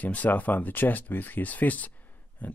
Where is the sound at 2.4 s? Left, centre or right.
Left.